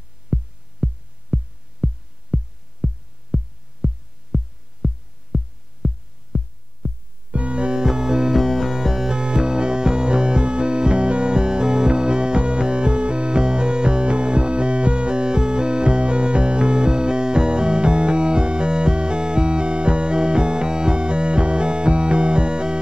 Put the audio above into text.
(no speech)